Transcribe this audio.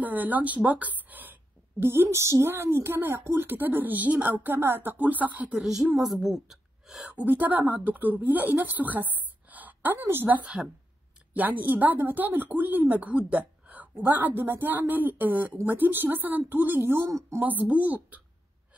Lunch box، بيمشي يعني كما يقول كتاب الرجيم أو كما تقول صفحة الرجيم مظبوط، وبيتابع مع الدكتور وبيلاقي نفسه خس. أنا مش بفهم يعني إيه بعد ما تعمل كل المجهود ده، وبعد ما تعمل وما تمشي مثلا طول اليوم مظبوط.